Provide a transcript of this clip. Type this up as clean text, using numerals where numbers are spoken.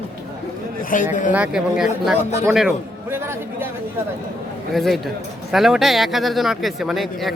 1 লাখ এবং 1 লাখ 15। এই যে এটা, তাহলে ওটা 1000 জন আটকেছে, মানে এক।